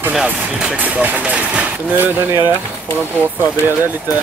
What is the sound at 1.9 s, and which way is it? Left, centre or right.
Speech, right.